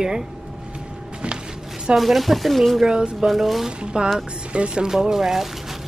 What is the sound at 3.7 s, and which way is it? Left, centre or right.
Speech, right.